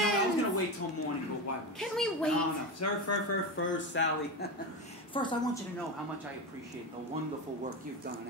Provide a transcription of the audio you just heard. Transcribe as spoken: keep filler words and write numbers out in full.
I was gonna wait till morning, but why wait? Can we wait? No, no. Sir, fur, fur, first, Sally. First, I want you to know how much I appreciate the wonderful work you've done on